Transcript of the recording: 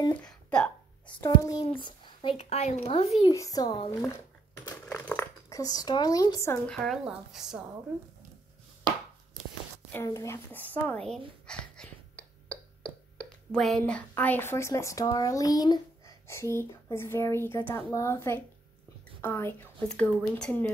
The Starleen's like I love you song. Because Starleen sung her love song. And we have the sign. When I first met Starleen, she was very good at loving. I was going to know.